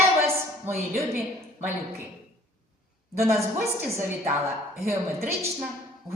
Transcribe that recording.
Вас, мої любі малюки! До нас в гості завітала геометрична